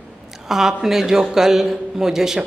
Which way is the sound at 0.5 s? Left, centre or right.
Centre.